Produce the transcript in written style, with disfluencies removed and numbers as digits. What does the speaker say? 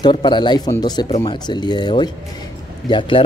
Para el iPhone 12 Pro Max el día de hoy. Ya.